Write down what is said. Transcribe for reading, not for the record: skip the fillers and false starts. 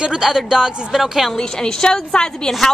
Good with other dogs. He's been okay on leash, and he showed signs of being house